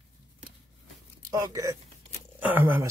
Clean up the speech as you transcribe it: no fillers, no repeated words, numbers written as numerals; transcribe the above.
Okay. I remember.